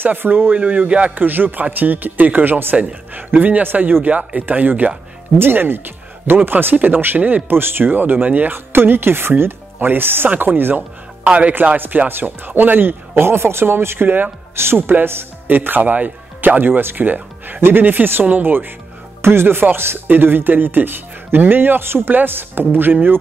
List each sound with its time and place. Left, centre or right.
0.0 s speech: right
0.6 s speech: right
1.1 s speech: right
5.4 s speech: right
8.5 s speech: right
11.2 s speech: right
11.6 s speech: right
14.0 s speech: right
14.5 s speech: right
19.2 s speech: right